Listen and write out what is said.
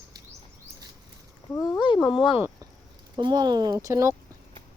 เฮ้ยมะม่วง มะม่วงชนก